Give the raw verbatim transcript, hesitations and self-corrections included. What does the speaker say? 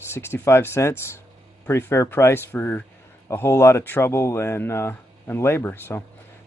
sixty-five cents, pretty fair price for a whole lot of trouble and, uh, and labor. So.